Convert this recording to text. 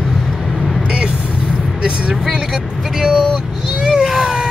If this is a really good video, yeah!